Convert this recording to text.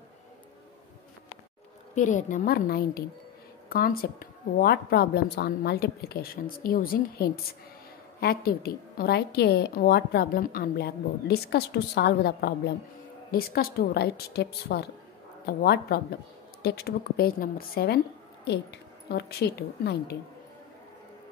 Period number 19. Concept: word problems on multiplications using hints. Activity: write a word problem on blackboard. Discuss to solve the problem. Discuss to write steps for the word problem. Textbook page number 7, 8. Worksheet 19.